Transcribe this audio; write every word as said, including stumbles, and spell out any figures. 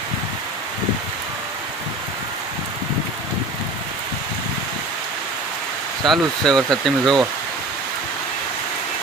ચાલુ જ છે વરસાદ, તમે જોવો.